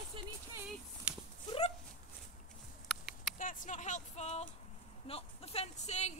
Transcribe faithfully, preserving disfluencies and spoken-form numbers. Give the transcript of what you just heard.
Any treats? That's not helpful. Not the fencing.